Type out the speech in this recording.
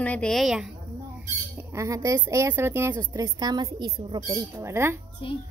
No es de ella. No. Ajá, entonces ella solo tiene sus tres camas y su roperito, ¿verdad? Sí.